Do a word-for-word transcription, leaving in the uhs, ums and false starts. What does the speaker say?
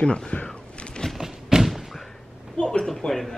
What was the point of that?